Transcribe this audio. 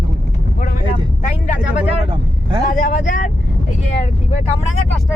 বড় ম্যাডাম তাইন রাজা বাজার, হ্যাঁ? রাজা বাজার, এই আর কি কামরাঙ্গা ক্লাস্টার।